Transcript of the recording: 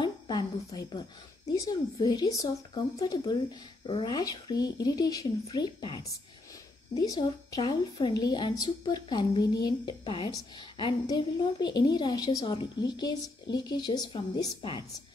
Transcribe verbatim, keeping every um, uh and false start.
And bamboo fiber. These are very soft, comfortable, rash-free, irritation-free pads. These are travel friendly and super convenient pads, and there will not be any rashes or leakage, leakages from these pads.